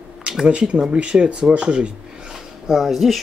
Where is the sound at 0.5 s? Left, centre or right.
Right.